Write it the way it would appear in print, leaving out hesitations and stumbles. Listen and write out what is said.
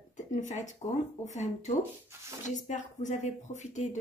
نفعتكم وفهمتوا. J'espère que vous avez profité.